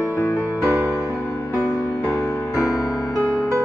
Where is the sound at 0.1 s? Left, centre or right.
Left.